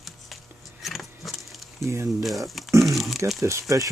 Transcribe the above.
And got this special.